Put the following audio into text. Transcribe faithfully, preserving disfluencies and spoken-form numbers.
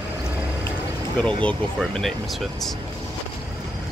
Good old logo for Midnight Misfits.